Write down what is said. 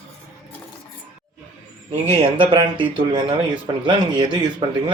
நீங்கள் எந்த brand tea தூள் வேணாலும் யூஸ் பண்ணிக்கலாம். நீங்கள் எது யூஸ் பண்ணுறீங்களோ.